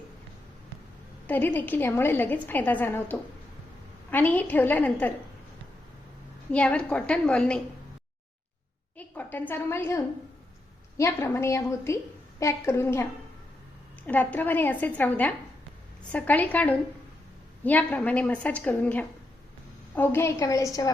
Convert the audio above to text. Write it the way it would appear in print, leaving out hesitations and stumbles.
तरी देखील यामुळे लगेच फायदा जाणवतो. आणि हे ठेवल्यानंतर यावर कॉटन बॉलने एक कॉटनचा रुमाल घेऊन याप्रमाणे याभोवती पॅक करून घ्या. रात्रभर हे असेच राहू द्या. सकाळी काढून याप्रमाणे मसाज करून घ्या. अवघ्या एका वेळेसच्या.